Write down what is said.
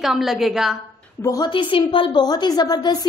कम लगेगा। बहुत ही सिंपल, बहुत ही जबरदस्त।